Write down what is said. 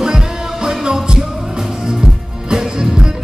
Man with no choice. Yes, it's been.